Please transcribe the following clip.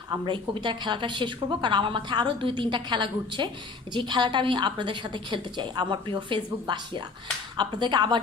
আমরা এই কবিতার খেলাটা শেষ করব, কারণ আমার মাথায় আরও 2-3টা খেলা ঘুরছে, যে খেলাটা আমি আপনাদের সাথে খেলতে চাই। আমার প্রিয় ফেসবুকবাসীরা, আপনাদেরকে আবার।